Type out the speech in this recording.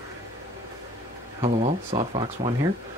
Hello all, SolidFox1 here.